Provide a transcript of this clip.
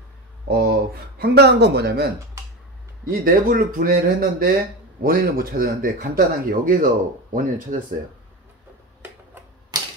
황당한 건 뭐냐면 이 내부를 분해를 했는데 원인을 못 찾았는데 간단한 게 여기에서 원인을 찾았어요.